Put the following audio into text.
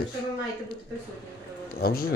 Що ви маєте бути присутні при А вже.